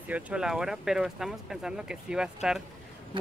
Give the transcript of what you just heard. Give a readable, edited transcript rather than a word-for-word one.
18 la hora, pero estamos pensando que sí va a estar.